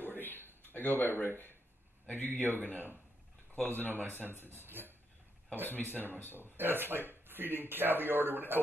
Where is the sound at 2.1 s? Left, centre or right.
Left.